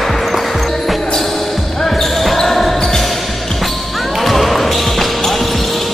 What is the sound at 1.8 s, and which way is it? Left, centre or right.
Basketball bounce, centre.